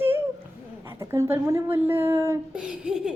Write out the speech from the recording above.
এতক্ষণ পর মনে পড়লো।